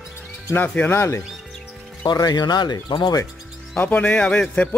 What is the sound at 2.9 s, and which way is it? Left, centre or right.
Speech, left.